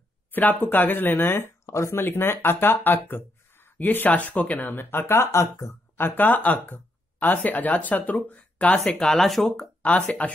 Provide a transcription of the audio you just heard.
फिर आपको कागज लेना है और उसमें लिखना है अका अक, ये शासकों के नाम है। अका अक, अका अक, आ से अजातशत्रु, का से कालाशोक, आ से।